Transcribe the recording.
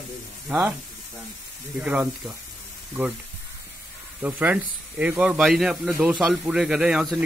हाँ, विक्रांत का। गुड। तो फ्रेंड्स एक और भाई ने अपने 2 साल पूरे करे यहाँ से।